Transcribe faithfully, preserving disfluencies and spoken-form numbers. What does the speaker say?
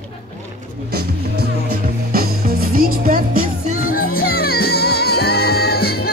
'Cause each breath this is.